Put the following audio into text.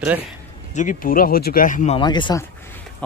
Track जो कि पूरा हो चुका है मामा के साथ।